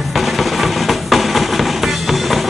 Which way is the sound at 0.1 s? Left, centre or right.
Centre.